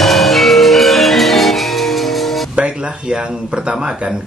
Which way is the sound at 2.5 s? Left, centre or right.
Right.